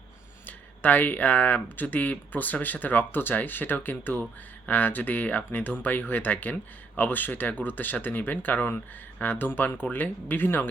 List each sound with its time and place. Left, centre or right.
0.4 s speech: left